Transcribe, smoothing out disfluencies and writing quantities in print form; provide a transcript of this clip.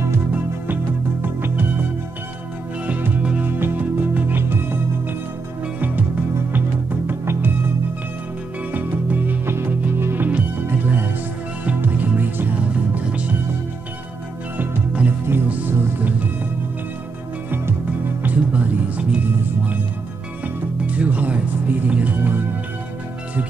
At last, I can reach out and touch you. And it feels so good. Two bodies meeting as one. Two hearts beating as one.